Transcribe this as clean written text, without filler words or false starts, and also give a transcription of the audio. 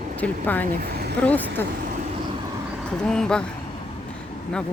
Тюльпанів. Просто клумба на.